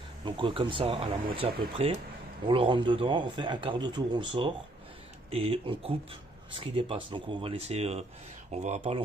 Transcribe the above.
Donc comme ça, à la moitié à peu près. On le rentre dedans, on fait un quart de tour, on le sort et on coupe ce qui dépasse. Donc on va laisser, on va pas.